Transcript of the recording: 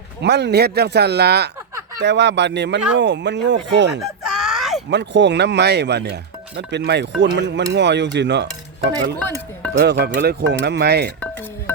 มันเฮ็ดจังซั่นละแต่ว่าบัดนี้มันโง่โค้ง มันโค้งน้ำไม้บัดเนี่ย มันเป็นไม้คูนมันงออยู่จังซี่เนาะข้อยก็ ไม่คุ้นสิ เออข้อยก็เลยโค้งน้ำไม้